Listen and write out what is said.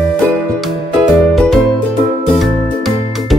(no speech)